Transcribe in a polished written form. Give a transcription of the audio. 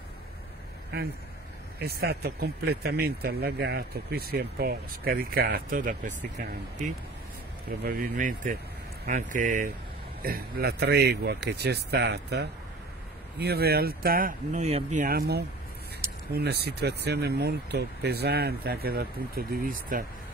È stato completamente allagato, qui si è un po' scaricato da questi campi, probabilmente anche la tregua che c'è stata. In realtà noi abbiamo una situazione molto pesante anche dal punto di vista